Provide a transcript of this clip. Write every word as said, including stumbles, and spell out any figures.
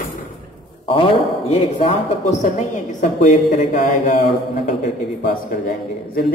और ये एग्जाम का क्वेश्चन नहीं है कि सबको एक तरह का आएगा और नकल करके भी पास कर जाएंगे। जिंदगी।